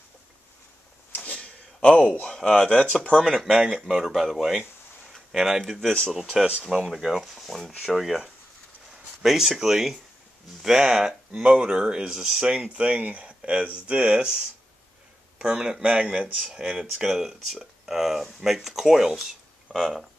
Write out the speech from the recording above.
Oh, that's a permanent magnet motor, by the way. And I did this little test a moment ago. I wanted to show you. Basically, that motor is the same thing as this, permanent magnets, and it's going to make the coils.